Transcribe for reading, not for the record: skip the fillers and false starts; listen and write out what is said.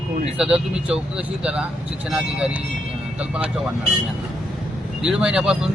की सदर तुम्ही चौकशी करा शिक्षणाधिकारी कल्पना चव्हाण मॅडम यांना. 1.5 महिन्यापासून.